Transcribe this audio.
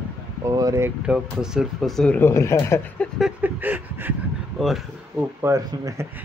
और एक ठो खुसुर फुसुर हो रहा है और ऊपर में।